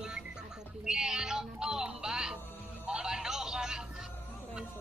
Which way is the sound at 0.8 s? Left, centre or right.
Centre.